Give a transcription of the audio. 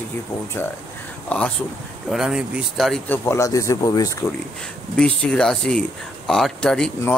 গিয়ে পৌঁছায়। আসুন এবার আমি বিস্তারিত ফলাদেশে প্রবেশ করি। বৃশ্চিক রাশি 8 তারিখ 9।